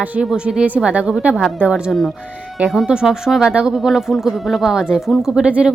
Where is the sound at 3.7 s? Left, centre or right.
Centre.